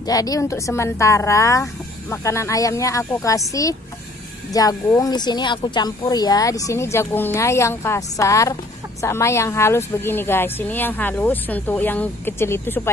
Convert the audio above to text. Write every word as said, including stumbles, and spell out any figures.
Jadi untuk sementara makanan ayamnya aku kasih jagung. Di sini aku campur ya. Di sini jagungnya yang kasar sama yang halus begini guys. Ini yang halus untuk yang kecil itu supaya